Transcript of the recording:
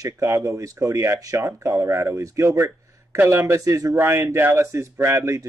Chicago is Kodiak Sean. Colorado is Gilbert. Columbus is Ryan. Dallas is Bradley.